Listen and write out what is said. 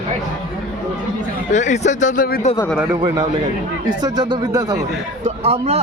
ঈশ্বরচন্দ্র বিদ্যাসাগর, আর উপরে নাম লেখা আছে। ঈশ্বরচন্দ্র বিদ্যাসাগর। তো আমরা